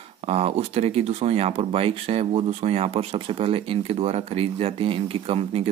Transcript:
उस तरह की दोस्तों यहाँ पर बाइक्स है वो दोस्तों यहाँ पर सबसे पहले इनके द्वारा खरीदी जाती हैं, इनकी कंपनी के।